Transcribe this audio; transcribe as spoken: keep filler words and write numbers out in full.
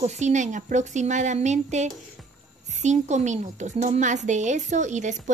Cocina en aproximadamente cinco minutos, no más de eso, y después.